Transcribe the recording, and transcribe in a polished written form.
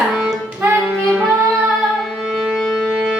একবার।